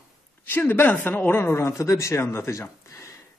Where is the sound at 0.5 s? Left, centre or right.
Left.